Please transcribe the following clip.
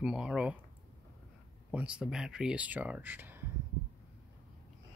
Tomorrow once the battery is charged.